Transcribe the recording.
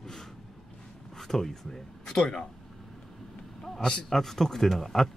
太いですね。太いな。太くてなんか。